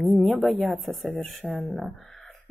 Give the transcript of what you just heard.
Они не боятся совершенно.